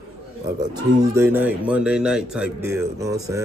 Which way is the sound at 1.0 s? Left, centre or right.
Centre.